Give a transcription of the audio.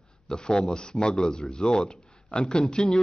the former smuggler's resort, and continue